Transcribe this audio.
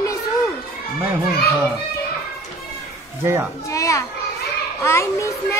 Miss हूँ। मैं हूँ, हाँ। जया। जया। I miss. मैं।